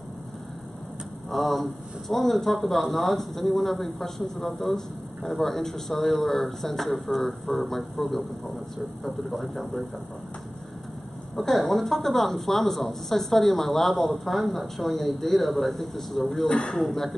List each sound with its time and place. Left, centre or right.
1.3 s a man's voice: centre
11.3 s speech: centre
16.4 s a man's voice: left
16.7 s speech: centre